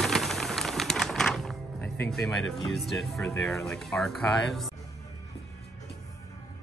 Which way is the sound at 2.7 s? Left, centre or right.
Centre.